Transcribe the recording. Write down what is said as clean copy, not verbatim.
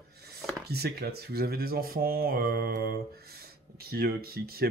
Qui s'éclatent. Si vous avez des enfants qui